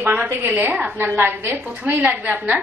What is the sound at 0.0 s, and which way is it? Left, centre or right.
Speech, right.